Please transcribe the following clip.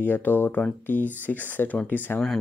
है तो 26 से 2700।